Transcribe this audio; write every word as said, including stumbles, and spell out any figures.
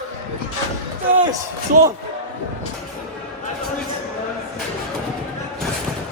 Beş. Son.